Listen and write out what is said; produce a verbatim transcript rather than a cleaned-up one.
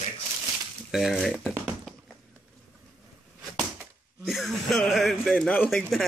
Six. All right. I didn't say not like that.